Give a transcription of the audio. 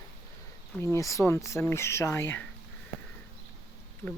Мені сонце мішає.